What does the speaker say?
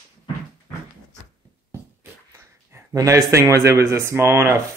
The nice thing was it was a small enough